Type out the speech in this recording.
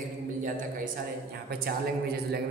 मिल जाता है कई सारे। यहाँ पे 4 लैंग्वेज है, तो लैंग्वेज।